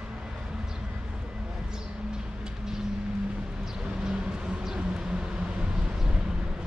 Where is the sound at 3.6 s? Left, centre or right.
Centre.